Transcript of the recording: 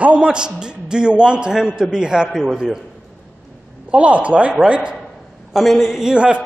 How much do you want him to be happy with you? A lot, right? I mean, you have